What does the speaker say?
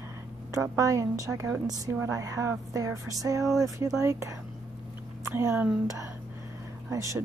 Drop by and check out and see what I have there for sale if you like. And I should